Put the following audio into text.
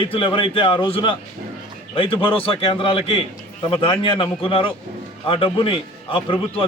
రైతులు ఎవరైతే ఆ రోజున రైతు భరోసా కేంద్రాలకి తమ ధాన్యాన్ని అమ్ముకున్నారో ఆ డబ్బుని ఆ ప్రభుత్వ